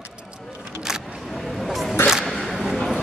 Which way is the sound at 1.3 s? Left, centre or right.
Centre.